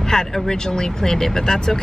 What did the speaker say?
had originally planned it, but that's okay.